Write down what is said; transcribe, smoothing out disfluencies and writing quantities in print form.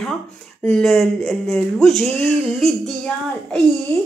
الوجهي، ليديا، لأي.